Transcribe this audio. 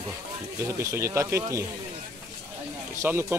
Deus abençoe, já tá quentinha. Só não compra.